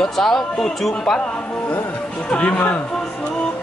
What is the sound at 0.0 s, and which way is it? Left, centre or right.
Speech, centre.